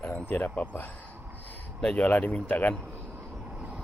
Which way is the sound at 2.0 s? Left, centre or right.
Left.